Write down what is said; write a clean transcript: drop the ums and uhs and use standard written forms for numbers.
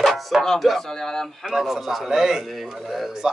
Allahumma sholli ala Muhammad. Sallallahu alaihi.